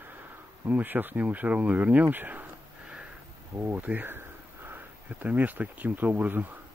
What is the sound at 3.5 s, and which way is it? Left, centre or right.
Speech, right.